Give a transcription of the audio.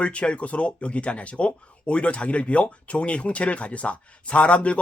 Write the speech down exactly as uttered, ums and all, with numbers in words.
취할 것으로 여기지 아니하시고 오히려 자기를 비워 종의 형체를 가지사 사람들과.